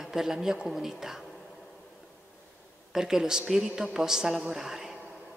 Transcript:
Per la mia comunità, perché lo Spirito possa lavorare.